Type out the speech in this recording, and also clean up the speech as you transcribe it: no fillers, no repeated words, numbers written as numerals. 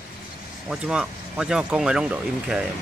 我这马讲的拢录音起来。